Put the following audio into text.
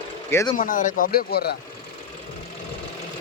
எதுவும் பண்ணாத, இப்போ அப்படியே போடுறேன்.